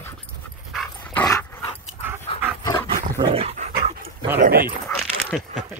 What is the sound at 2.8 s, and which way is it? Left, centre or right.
Dog, right.